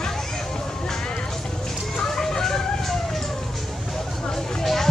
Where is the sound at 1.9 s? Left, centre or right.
Centre.